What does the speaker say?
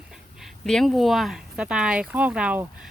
เลี้ยงวัวสไตล์คอกเรา